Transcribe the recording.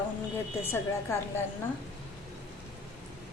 लावून घेते सगळ्या कारल्यांना.